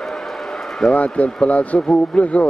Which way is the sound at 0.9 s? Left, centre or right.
Left.